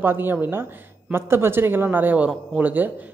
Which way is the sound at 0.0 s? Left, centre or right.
Right.